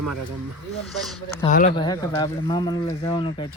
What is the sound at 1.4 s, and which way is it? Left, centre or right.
Speech, left.